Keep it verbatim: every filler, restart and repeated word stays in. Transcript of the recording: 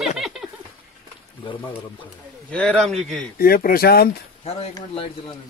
गर्मा गर्म खाना। जय राम जी की। ये प्रशांत। ठहरो, एक मिनट, लाइट जलाने।